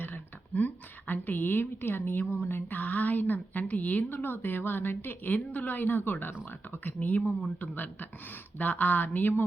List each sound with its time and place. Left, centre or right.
0.0 s a woman's voice: left
8.5 s a woman's voice: left